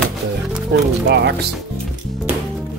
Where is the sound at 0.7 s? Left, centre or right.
Right.